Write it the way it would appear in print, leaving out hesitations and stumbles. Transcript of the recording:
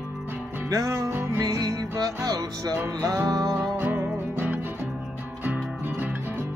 You know me for oh so long.